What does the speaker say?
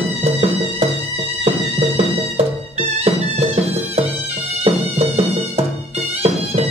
(no speech)